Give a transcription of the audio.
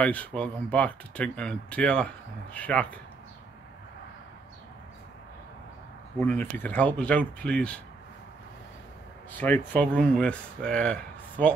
Guys, welcome back to Tinker and Tailor Shack. Wondering if you could help us out, please. Slight problem with throttle.